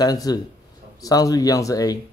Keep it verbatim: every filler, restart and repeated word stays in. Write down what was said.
三次，商数一样是 A。